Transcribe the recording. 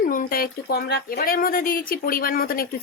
নুনটা একটু কম রাখ। এবার এর মধ্যে দিয়ে দিচ্ছি পরিমাণ মতন একটু।